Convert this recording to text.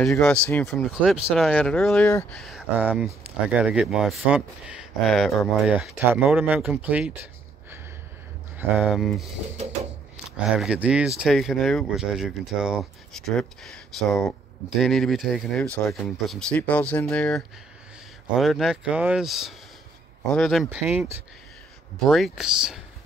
As you guys seen from the clips that I added earlier, I got to get my front or my top motor mount complete. I have to get these taken out, which as you can tell, stripped. So they need to be taken out so I can put some seat belts in there. Other than that, guys, other than paint, brakes,